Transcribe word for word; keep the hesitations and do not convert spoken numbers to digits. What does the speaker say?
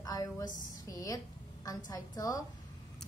I was read Untitled.